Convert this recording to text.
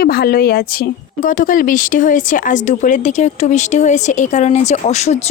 ভালোই আছি। গতকাল বৃষ্টি হয়েছে, আজ দুপুরের দিকে একটু বৃষ্টি হয়েছে, এ কারণে যে অসহ্য।